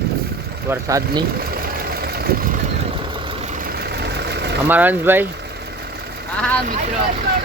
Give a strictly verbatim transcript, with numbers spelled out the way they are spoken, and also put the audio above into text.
વરસાદની. અમારા અંશભાઈ. હા મિત્રો.